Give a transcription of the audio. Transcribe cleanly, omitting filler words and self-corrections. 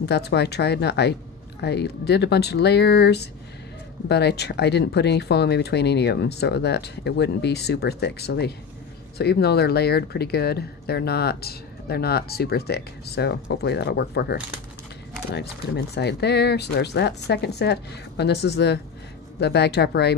That's why I tried not, I did a bunch of layers, but I didn't put any foam in between any of them so that it wouldn't be super thick. So even though they're layered pretty good, they're not super thick. So hopefully that'll work for her. And I just put them inside there. So there's that second set. And this is the bag topper I